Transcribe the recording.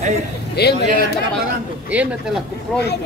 Él me las está pagando. Él me te las compró.